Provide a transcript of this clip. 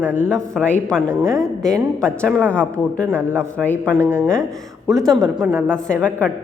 நல்லா ஃப்ரை பண்ணுங்கள். தென் பச்சை மிளகாய் போட்டு நல்லா ஃப்ரை பண்ணுங்கங்க. உளுத்தம்பருப்பு நல்லா செவக்கட்டும்.